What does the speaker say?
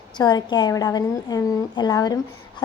ചോറൊക്കെ ആയി അവിടെ അവനും എല്ലാവരും.